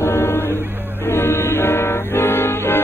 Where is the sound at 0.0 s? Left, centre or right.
Left.